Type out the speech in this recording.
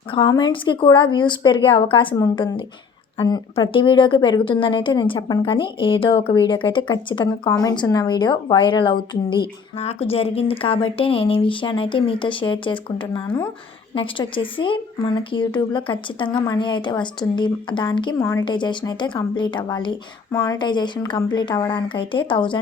కామెంట్స్కి కూడా వ్యూస్ పెరిగే అవకాశం ఉంటుంది. ప్రతి వీడియోకి పెరుగుతుందని అయితే నేను చెప్పను, కానీ ఏదో ఒక వీడియోకి అయితే ఖచ్చితంగా కామెంట్స్ ఉన్న వీడియో వైరల్ అవుతుంది. నాకు జరిగింది కాబట్టి నేను ఈ విషయాన్ని అయితే మీతో షేర్ చేసుకుంటున్నాను. నెక్స్ట్ వచ్చేసి మనకి యూట్యూబ్లో ఖచ్చితంగా మనీ అయితే వస్తుంది. దానికి మానిటైజేషన్ అయితే కంప్లీట్ అవ్వాలి. Monetisation complete అవ్వడానికైతే 1000.